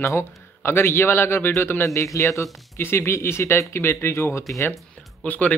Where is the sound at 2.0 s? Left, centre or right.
Left.